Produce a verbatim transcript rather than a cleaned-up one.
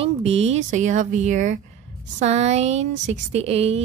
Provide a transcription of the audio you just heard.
B, so you have here sine sixty-eight.